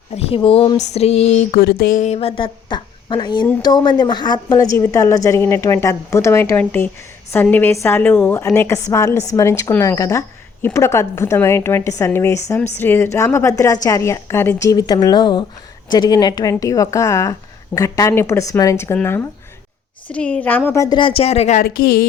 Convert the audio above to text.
హరి ఓం శ్రీ గురుదేవ దత్త. మనం ఎంతోమంది మహాత్ముల జీవితాల్లో జరిగినటువంటి అద్భుతమైనటువంటి సన్నివేశాలు అనేక సార్లు స్మరించుకున్నాం కదా. ఇప్పుడు ఒక అద్భుతమైనటువంటి సన్నివేశం శ్రీ రామభద్రాచార్య గారి జీవితంలో జరిగినటువంటి ఒక ఘట్టాన్ని ఇప్పుడు స్మరించుకుందాము. శ్రీ రామభద్రాచార్య గారికి